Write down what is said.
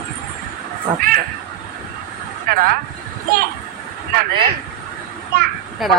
என்னடா? என்னது? என்னடா?